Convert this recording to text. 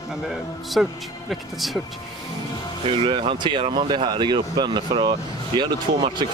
Men det är surt, riktigt surt. Hur hanterar man det här i gruppen? För att det är ändå två matcher.